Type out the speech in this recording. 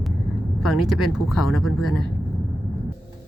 ฝั่งนี้จะเป็นภูเขานะเพื่อนๆนะ